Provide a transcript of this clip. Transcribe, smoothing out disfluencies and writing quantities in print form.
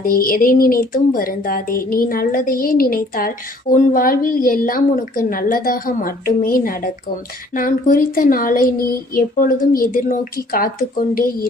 எதை நினைத்தும் வருந்தாதே. நீ நல்லதையே நினைத்தால் உன் வாழ்வில் எல்லாம் உனக்கு நல்லதாக மட்டுமே நடக்கும். நான் குறித்த நாளை நீ எப்பொழுதும் எதிர்நோக்கி காத்து கொண்டே.